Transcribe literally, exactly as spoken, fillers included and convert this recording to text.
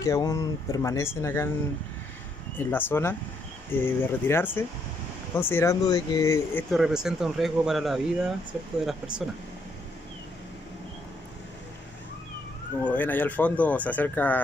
Que aún permanecen acá en, en la zona, eh, de retirarse, considerando de que esto representa un riesgo para la vida, ¿cierto?, de las personas. Como ven allá al fondo se acerca.